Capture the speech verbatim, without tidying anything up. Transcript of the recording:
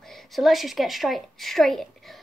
So let's just get straight straight.